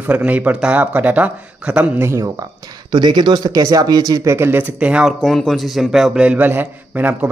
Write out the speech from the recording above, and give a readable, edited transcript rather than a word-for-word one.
फ़र्क नहीं पड़ता है, आपका डाटा ख़त्म नहीं होगा। तो देखिए दोस्त, कैसे आप ये चीज़ पैकेज ले सकते हैं और कौन कौन सी सिम पे अवेलेबल है, मैंने आपको।